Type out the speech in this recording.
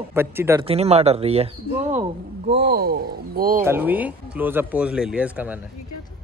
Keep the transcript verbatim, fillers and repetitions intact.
बच्ची डरती नहीं, माँ डर रही है। गो गो गो। कलवी close up pose ले लिया इसका मैंने।